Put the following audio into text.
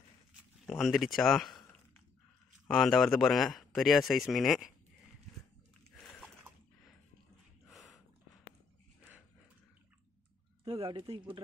வந்துடுச்சா? அந்த வருது பாருங்கள், பெரிய சைஸ் மீன். தூக்கு, அப்படியே தூக்கி போட்டு.